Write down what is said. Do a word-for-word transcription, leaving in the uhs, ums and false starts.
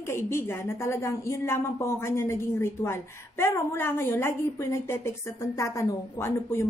Kaibigan na talagang yun lamang po ang kanya naging ritual. Pero mula ngayon, lagi po yung nagte-text at nagtatanong kung ano po yung